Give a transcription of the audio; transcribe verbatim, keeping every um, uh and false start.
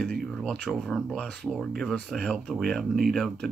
That you would watch over and bless, Lord. Give us the help that we have need of today.